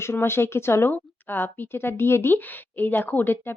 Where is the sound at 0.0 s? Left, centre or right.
Left.